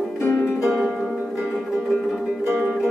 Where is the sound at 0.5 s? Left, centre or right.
Centre.